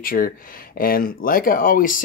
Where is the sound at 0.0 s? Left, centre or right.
Left.